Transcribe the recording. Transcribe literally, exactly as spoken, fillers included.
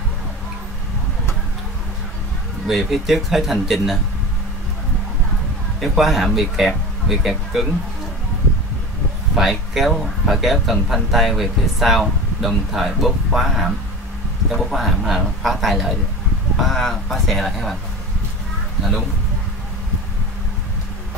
Về phía trước hết hành trình nè. Nếu khóa hãm bị kẹt, bị kẹt cứng, phải kéo phải kéo cần phanh tay về phía sau, đồng thời bóp khóa hãm. Cái bóp khóa hãm là khóa tay lại, khóa khóa xe lại các bạn, là đúng.